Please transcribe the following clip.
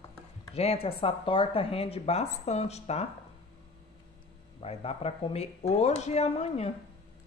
Gente, essa torta rende bastante, tá? Vai dar pra comer hoje e amanhã.